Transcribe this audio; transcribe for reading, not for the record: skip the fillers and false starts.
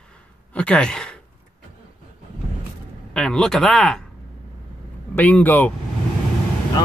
Okay. And look at that. Bingo.